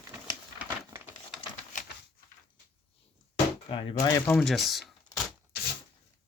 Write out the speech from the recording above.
Galiba yapamayacağız.